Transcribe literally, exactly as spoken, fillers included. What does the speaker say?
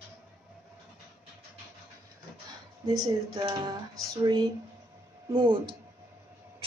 This is the three mode.